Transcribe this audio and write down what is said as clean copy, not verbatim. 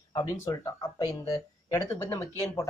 அப்படின்னு சொல்லிட்டான். அப்போ இந்த இடத்துக்கு பத்தி நம்ம கேன்னு போட்டோம்.